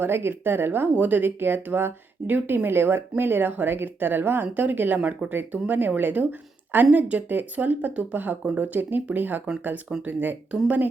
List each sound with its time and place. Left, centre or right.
0.0 s speech: right